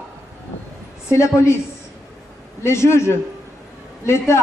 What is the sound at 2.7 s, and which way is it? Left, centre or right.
A man's voice, left.